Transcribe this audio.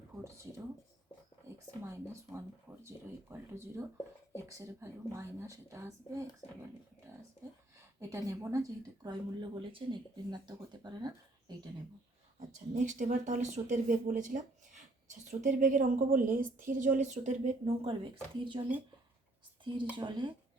40 x minus 140 equal to 0। এক্সের value minus এটা আসবে, এক্সের ভ্যালু এটা আসবে। এটা নেব না, যেহেতু ক্রয় মূল্য বলেছে, ঋণাত্মক হতে পারে না, এইটা নেব। আচ্ছা, নেক্সট এবার তাহলে স্রোতের বেগ বলেছিলাম। আচ্ছা, স্রোতের বেগের অঙ্ক বললে স্থির জলে স্রোতের বেগ, নৌকার বেগ, স্থির জলে।